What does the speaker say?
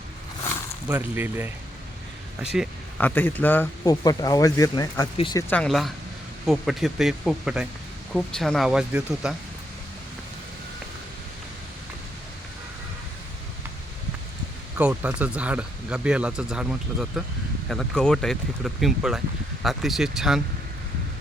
भरलेली आहे अशी. आता इथला पोपट आवाज देत नाही. अतिशय चांगला पोपट, इथं एक पोपट आहे, खूप छान आवाज देत होता. कवटाचं झाड का बेलाचं झाड म्हटलं जातं ह्याला. कवट आहेत, इकडं पिंपळ आहे. अतिशय छान.